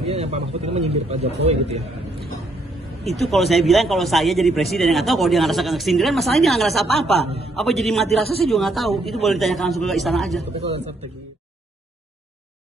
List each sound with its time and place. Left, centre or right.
0.1 s a man's voice: right
3.1 s a man's voice: centre